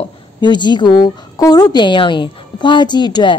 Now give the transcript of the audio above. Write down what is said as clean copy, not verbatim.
မြို့ကြီးကိုကိုတို့ပြန်ရောက်ရင်အဖွားကြီးအတွက်